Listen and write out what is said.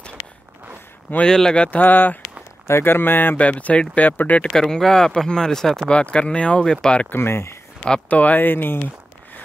मुझे लगा था अगर मैं वेबसाइट पे अपडेट करूँगा आप हमारे साथ बात करने आओगे पार्क में, आप तो आए नहीं।